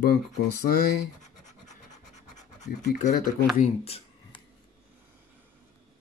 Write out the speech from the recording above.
Banco com 100 e picareta com 20.